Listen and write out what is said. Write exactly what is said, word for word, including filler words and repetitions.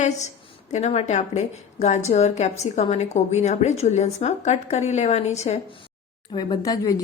જ. તેના માટે આપણે ગાજર, કેપ્સિકમ અને કોબીને આપણે જુલિયન્સમાં કટ કરી લેવાની છે. હવે બધા જ.